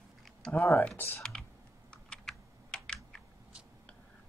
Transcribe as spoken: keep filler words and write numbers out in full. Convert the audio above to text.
All right.